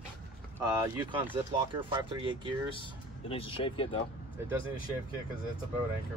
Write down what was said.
Yukon Zip Locker, 538 gears. It needs a shave kit though. It does need a shave kit because it's a boat anchor.